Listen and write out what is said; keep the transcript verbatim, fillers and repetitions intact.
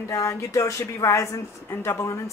And uh, your dough should be rising and doubling in